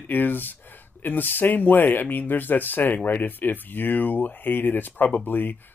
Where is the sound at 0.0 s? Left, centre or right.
Left.